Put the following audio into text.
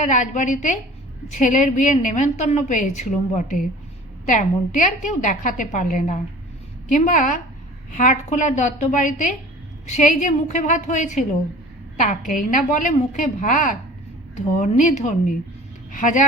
রাজবাড়িতে ছেলের বিয়ের নেমন্তন্ন পেয়েছিলুম বটে, তেমনটি আর কেউ দেখাতে পারলে না। কিংবা হাটখোলা দত্তবাড়িতে সেই যে মুখে ভাত হয়েছিল, তাকেই না বলে মুখে ভাত। ধন্যি ধন্যি, হাজার।